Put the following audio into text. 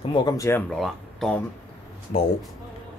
咁我今次咧唔落啦，當冇。